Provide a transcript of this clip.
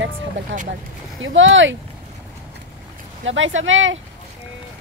That's habal-habal. You boy! Labay sa me!